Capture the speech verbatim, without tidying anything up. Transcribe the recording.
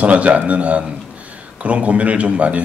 벗어나지 않는 한 그런 고민을 좀 많이.